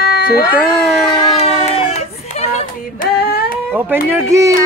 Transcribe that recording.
Surprise! Happy birthday! Open your gift!